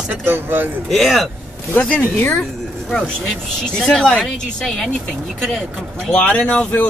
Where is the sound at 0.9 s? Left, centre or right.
Centre.